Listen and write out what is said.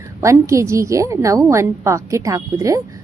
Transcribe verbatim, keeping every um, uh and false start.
One K ಜಿಗೆ ನಾವು ಒಂದು ಪಾಕೆಟ್ ಹಾಕಿದ್ರೆ.